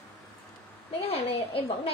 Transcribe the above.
Mấy cái hàng này em vẫn đang.